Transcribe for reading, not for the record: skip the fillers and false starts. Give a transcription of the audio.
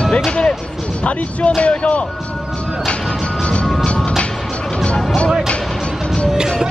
매기전에 다리 시원해요, 형.